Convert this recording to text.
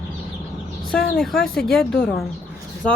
Все, нехай сидять до ранку.